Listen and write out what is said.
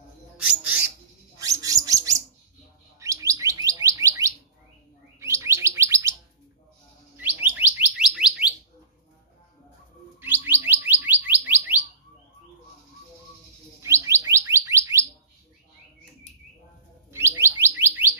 (no speech)